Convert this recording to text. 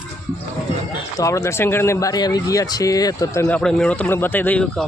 તો આપણે દર્શન કરીને બહાર આવી ગયા છીએ. તો તમે આપણે મેળો તમને બતાવી દઈએ કે.